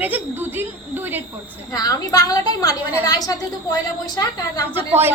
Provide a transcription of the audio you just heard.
দুদিন দুই ডেট পড়ছে। হ্যাঁ, আমি বাংলাটাই মানি, মানে রায়সার যেহেতু পয়লা বৈশাখ আর রামপানের।